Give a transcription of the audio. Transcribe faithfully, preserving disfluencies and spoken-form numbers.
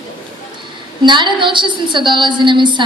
Naredna učesnica dolazi nam iz.